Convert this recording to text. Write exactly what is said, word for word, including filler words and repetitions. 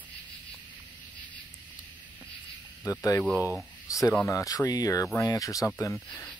That they will sit on a tree or a branch or something.